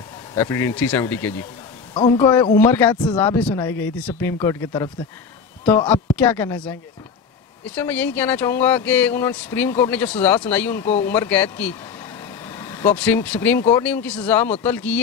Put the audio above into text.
Ephedrine 370 kg। उनको उम्र कैद सज़ा भी सुनाई गई थी सुप्रीम कोर्ट की तरफ से, तो अब क्या कहना चाहेंगे? इससे मैं यही कहना चाहूँगा कि उन्होंने सुप्रीम कोर्ट ने जो सज़ा सुनाई उनको उम्र कैद की, तो अब सुप्रीम कोर्ट ने उनकी सज़ा मुअत्तल की।